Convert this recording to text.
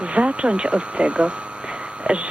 Zacząć od tego,